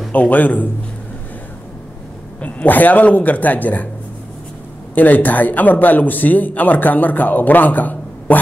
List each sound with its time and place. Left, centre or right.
0.1 s a man's voice: left
2.4 s a man's voice: left
4.9 s a man's voice: left